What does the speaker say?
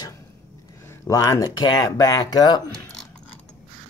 Line the cap back up.